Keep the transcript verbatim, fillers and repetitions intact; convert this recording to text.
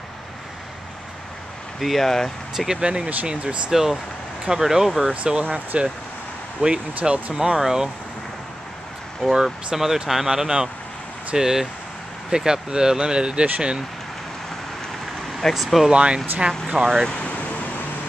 The uh, ticket vending machines are still covered over, so we'll have to wait until tomorrow or some other time, I don't know, to pick up the limited edition Expo Line tap card.